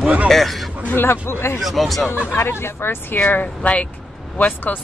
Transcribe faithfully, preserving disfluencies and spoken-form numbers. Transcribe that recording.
F. La Smoke some. How did you first hear like West Coast?